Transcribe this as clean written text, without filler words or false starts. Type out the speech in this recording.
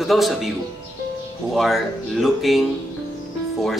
To those of you who are looking for